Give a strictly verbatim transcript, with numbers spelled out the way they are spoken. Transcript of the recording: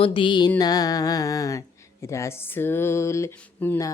মদিনায় রাসুল।